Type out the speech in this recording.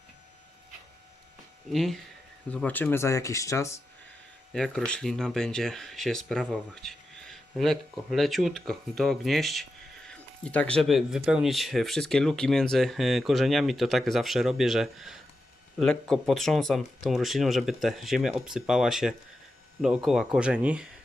I zobaczymy za jakiś czas, jak roślina będzie się sprawować. Lekko, leciutko dognieść. I tak, żeby wypełnić wszystkie luki między korzeniami, to tak zawsze robię, że lekko potrząsam tą rośliną, żeby ta ziemia obsypała się dookoła korzeni.